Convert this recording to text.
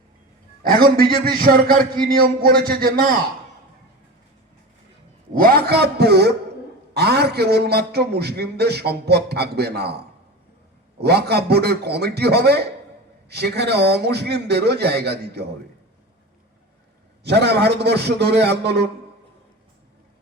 এখন বিজেপি সরকার কি নিয়ম করেছে যে না, ওয়াকফ বোর্ড আর কেবলমাত্র মুসলিমদের সম্পদ থাকবে না, ওয়াকফ বোর্ডের কমিটি হবে, সেখানে অমুসলিমদেরও জায়গা দিতে হবে। সারা ভারতবর্ষ ধরে আন্দোলন।